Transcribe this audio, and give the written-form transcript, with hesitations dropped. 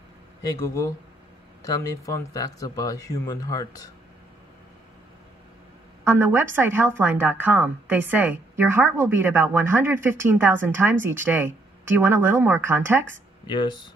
Hey Google, tell me fun facts about human heart. On the website healthline.com, they say, your heart will beat about 115,000 times each day. Do you want a little more context? Yes.